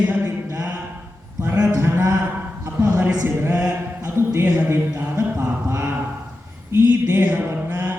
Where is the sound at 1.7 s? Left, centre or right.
Right.